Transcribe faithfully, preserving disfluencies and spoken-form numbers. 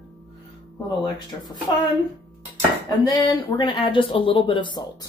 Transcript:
A little extra for fun. And then we're gonna add just a little bit of salt.